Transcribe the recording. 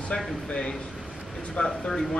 Second phase, it's about 31.